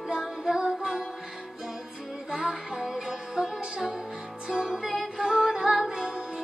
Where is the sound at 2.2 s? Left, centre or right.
Centre.